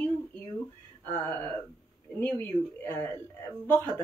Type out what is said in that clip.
New you बहुत।